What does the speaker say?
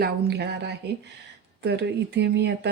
लावून घेणार आहे. तर इथे मी आता.